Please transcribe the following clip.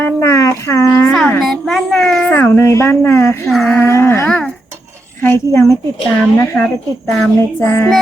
านนาค่ะ สาวเนิร์ดบ้านนา สาวเนยบ้านนาค่ะ ใครที่ยังไม่ติดตามนะคะ ไปติดตามเลยจ้า